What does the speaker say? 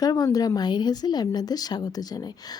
নমস্কার বন্ধুরা, মায়ের হেসেলে আপনাদের স্বাগত জানাই।